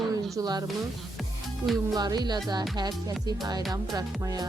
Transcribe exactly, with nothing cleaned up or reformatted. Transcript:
Oyuncularımız uyumlarıyla da herkesi hayran bırakmaya.